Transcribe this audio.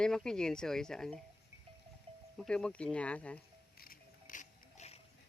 นี่มันคือยืนเฉยซะอันนี้ มันคือบ่กินหญ้าซะ